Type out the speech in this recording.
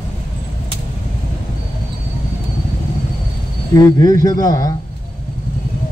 ಈ ದೇಶದ.